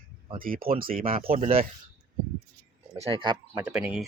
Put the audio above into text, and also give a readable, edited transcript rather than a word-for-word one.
บางทีพ่นสีมาพ่นไปเลย แต่ไม่ใช่ครับ มันจะเป็นอย่างนี้